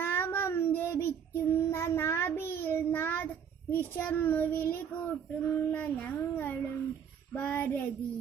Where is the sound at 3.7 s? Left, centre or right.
Left.